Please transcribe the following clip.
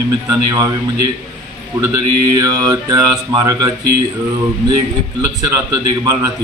निमित्ताने व्हावी, म्हणजे कुठेतरी त्या स्मारकाची म्हणजे एक लक्ष राहतं, देखभाल राहते.